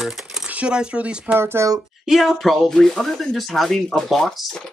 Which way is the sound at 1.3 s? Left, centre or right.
Right.